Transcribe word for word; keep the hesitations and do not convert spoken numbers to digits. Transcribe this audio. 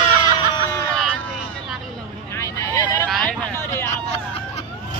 नाही नाही.